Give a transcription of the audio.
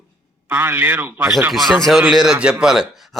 లేరు. అసలు క్రిస్టియన్స్ ఎవరు లేరు అది చెప్పాలి.